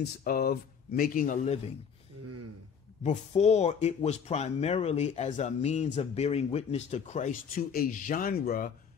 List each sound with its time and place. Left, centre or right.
0.2 s speech: left
2.2 s a sound: right
3.0 s speech: left